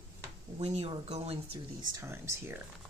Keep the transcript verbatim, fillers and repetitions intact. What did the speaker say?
when you are going through these times here.